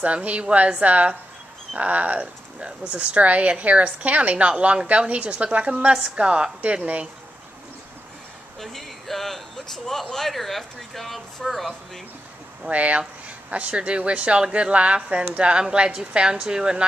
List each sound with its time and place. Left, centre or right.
0.0 s speech: right
8.5 s speech: centre
12.6 s speech: right